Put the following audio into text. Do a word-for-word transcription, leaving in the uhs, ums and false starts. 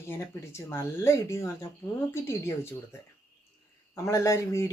ഇങ്ങനെ പിടിച്ച് നല്ല ഇടി എന്ന് പറഞ്ഞാൽ പൂക്കിട്ട് ഇടിയാണ് വെച്ച് കൊടുത്തത്. നമ്മളെല്ലാവരും വീഡിയോ.